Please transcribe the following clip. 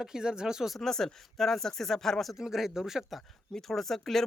ही जर झळ सोसत नसेल तर अनसक्सेस आहे फार्म असं तुम्ही गृहीत धरू शकता. मी थोडंसं क्लिअर.